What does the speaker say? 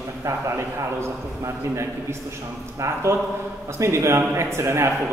Táplálékhálózatot már mindenki biztosan látott. Azt mindig olyan egyszerűen elfogad.